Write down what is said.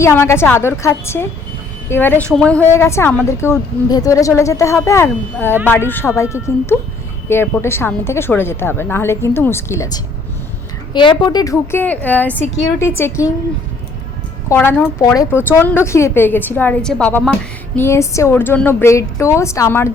আমার কাছে আদর খাচ্ছে। এবারে সময় হয়ে গেছে, আমাদেরকেও ভেতরে চলে যেতে হবে, আর বাড়ির সবাইকে কিন্তু এয়ারপোর্টের সামনে থেকে সরে যেতে হবে, নাহলে কিন্তু মুশকিল আছে। এয়ারপোর্টে ঢুকে সিকিউরিটি চেকিং করানোর পরে প্রচণ্ড খিদে পেয়ে গেছিলো। আর এই যে বাবা মা নিয়ে এসছে ওর জন্য ব্রেড টোস্ট, আমার।